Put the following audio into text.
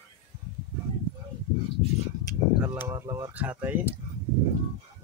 Lover lover खाता है।